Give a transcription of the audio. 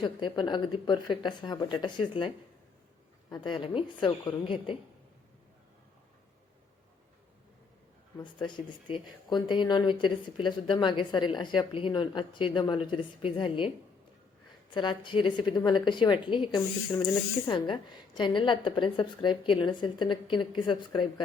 शकते, पण अगदी परफेक्ट असा हा बटाटा शिजला आहे. आता याला मी सर्व करून घेते. मस्त अशी दिसते. कोणत्याही नॉनव्हेजच्या रेसिपीला सुद्धा मागे सारेल अशी आपली ही आजची दम आलूची रेसिपी झाली आहे. चला, आजची ही रेसिपी तुम्हाला कशी वाटली हे कमेंट सेक्शनमध्ये नक्की सांगा. चॅनलला आत्तापर्यंत सबस्क्राईब केलं नसेल तर नक्की नक्की सबस्क्राईब करा.